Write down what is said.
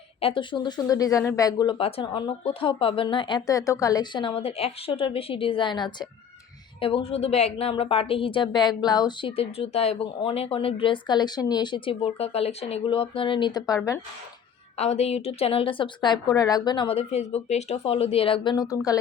এত সুন্দর সুন্দর ডিজাইনের ব্যাগগুলো পাচ্ছেন, অন্য কোথাও পাবেন না। এত এত কালেকশন, আমাদের 100টার বেশি ডিজাইন আছে। এবং শুধু ব্যাগ না, আমরা পার্টি হিজাব ব্যাগ, ব্লাউজ, শীতের জুতা এবং অনেক অনেক ড্রেস কালেকশন নিয়ে এসেছি, বোরকা কালেকশন, এগুলো আপনারা নিতে পারবেন। আমাদের ইউটিউব চ্যানেলটা সাবস্ক্রাইব করে রাখবেন, আমাদের ফেসবুক পেজটাও ফলো দিয়ে রাখবেন নতুন কালেকশন।